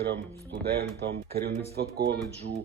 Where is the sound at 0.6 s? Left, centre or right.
Right.